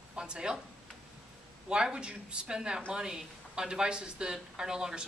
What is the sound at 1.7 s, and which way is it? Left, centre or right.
Speech, centre.